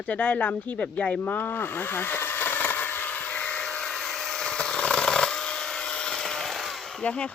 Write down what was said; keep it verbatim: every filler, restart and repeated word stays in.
จะได้ลำที่แบบใหญ่มากนะคะ อยากให้